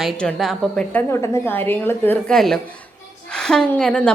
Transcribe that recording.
ആയിട്ടുണ്ട്. അപ്പോൾ പെട്ടെന്ന് പെട്ടെന്ന് കാര്യങ്ങൾ തീർക്കാമല്ലോ. അങ്ങനെ.